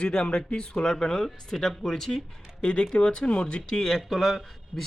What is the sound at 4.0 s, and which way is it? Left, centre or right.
Speech, centre.